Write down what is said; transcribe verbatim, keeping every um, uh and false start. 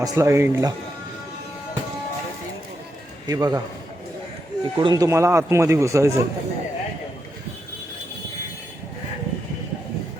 असला एंडला. हे बघा, इकडून तुम्हाला आतमध्ये घुसायचं आहे.